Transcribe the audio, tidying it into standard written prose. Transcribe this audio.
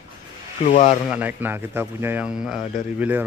keluar nggak naik. Nah, kita punya yang dari Bilir.